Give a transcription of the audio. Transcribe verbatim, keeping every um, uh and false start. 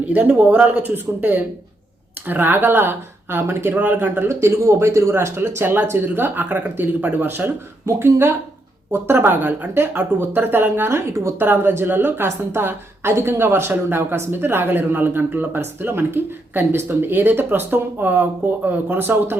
ఇదండి ఓవరాల్గా చూసుకుంటే రాగల మనకి ఇరవై నాలుగు గంటల్లో తెలుగు ఉభయ తెలుగు రాష్ట్రాల్లో చెల్లా చెదురుగా అక్కడక్కడ తేలికపాటి వర్షాలు, ముఖ్యంగా ఉత్తర భాగాలు అంటే అటు ఉత్తర తెలంగాణ ఇటు ఉత్తరాంధ్ర జిల్లాల్లో కాస్తంత అధికంగా వర్షాలు ఉండే అవకాశం అయితే రాగల ఇరవై నాలుగు గంటల పరిస్థితుల్లో మనకి కనిపిస్తుంది. ఏదైతే ప్రస్తుతం కొనసాగుతున్న.